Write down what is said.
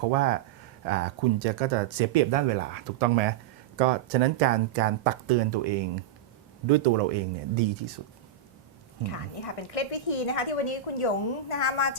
ราะว่า คุณก็จะเสียเปรียบด้านเวลาถูกต้องไหมก็ฉะนั้นการตักเตือนตัวเอง ด้วยตัวเราเองเนี่ยดีที่สุด ค่ะนี่ค่ะเป็นเคล็ดวิธีนะคะ ที่วันนี้คุณหยงนะคะมา